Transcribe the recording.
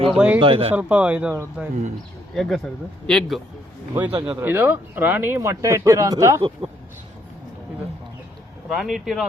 White ಸ್ವಲ್ಪ ಇದು ಉದ್ದ ಇದೆ. ಎಗ್ಗ ಸರ್ ಇದು? ಎಗ್. ಇದು ರಾಣಿ ಮೊಟ್ಟೆ ಇಟ್ಟಿರೋ ಅಂತ, ಇದು ರಾಣಿ ಇಟ್ಟಿರೋ.